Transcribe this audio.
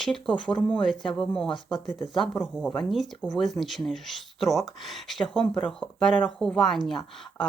Чітко формується вимога сплатити заборгованість у визначений строк шляхом перерахування.